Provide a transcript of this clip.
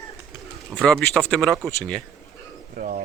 Wrobisz to w tym roku, czy nie?